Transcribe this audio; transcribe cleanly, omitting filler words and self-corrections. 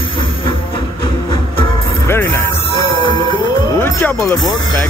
Very nice. Good job, all aboard. Back.